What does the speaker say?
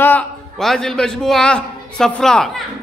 وهذه المجموعة صفراء.